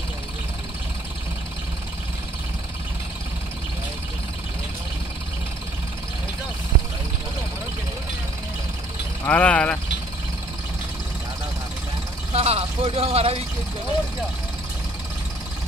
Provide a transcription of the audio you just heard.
आ रहा आ रहा। हाँ, फोटो हमारा भी खींच। और क्या।